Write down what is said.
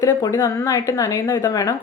പൊടി നന്നായിട്ട് നനയുന്ന വിധം വേണം.